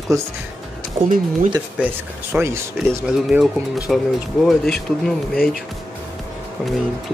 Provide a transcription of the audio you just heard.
Come muito FPS, cara, só isso, beleza? Mas o meu, como o meu celular é de boa, eu deixo tudo no médio. Calma aí, tudo.